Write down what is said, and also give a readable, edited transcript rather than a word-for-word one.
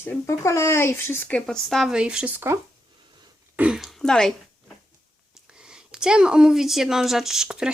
Po kolei wszystkie podstawy i wszystko. Dalej. Chciałem omówić jedną rzecz, która